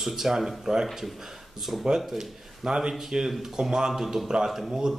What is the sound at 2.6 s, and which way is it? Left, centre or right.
Speech, right.